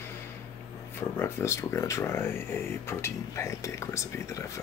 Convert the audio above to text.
For breakfast, we're gonna try a protein pancake recipe that I found.